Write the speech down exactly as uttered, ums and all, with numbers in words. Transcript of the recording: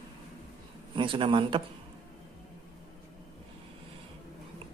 Ini sudah mantap.